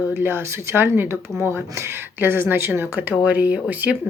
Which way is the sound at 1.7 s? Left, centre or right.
Right.